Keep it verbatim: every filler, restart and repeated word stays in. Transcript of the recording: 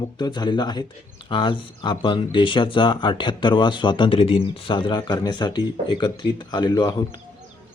मुक्त झालेला आहेत. आज आपण देशाचा अठ्ठ्याहत्तरवा स्वातंत्र्य दिन साजरा करण्यासाठी एकत्रित आलेलो आहोत.